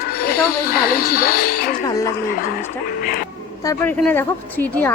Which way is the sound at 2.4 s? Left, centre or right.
Left.